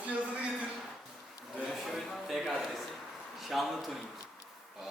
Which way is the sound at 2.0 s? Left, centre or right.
Centre.